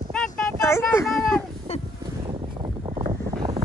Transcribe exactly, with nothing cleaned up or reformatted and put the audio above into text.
Thank you.